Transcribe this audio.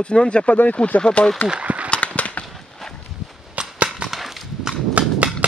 Sinon, tire pas dans les trous, tire pas par les trous.